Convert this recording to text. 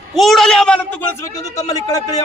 ಕೂಡಲೇ ಅಮಾನತುಗೊಳಿಸಬೇಕೆಂದು ತಮ್ಮಲ್ಲಿ ಕಳಕಳಿಯ.